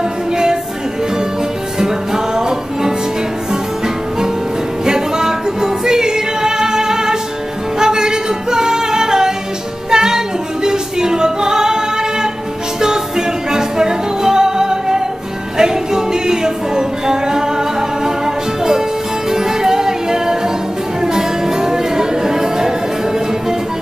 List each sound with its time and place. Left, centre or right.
1.8 s music: right
4.8 s music: centre
13.5 s music: right